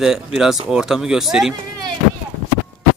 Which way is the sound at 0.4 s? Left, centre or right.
Centre.